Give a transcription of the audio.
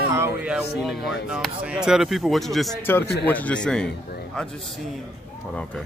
Highway at Walmart, know what I'm saying? Tell the people what you just seen. I just seen. Hold on, okay.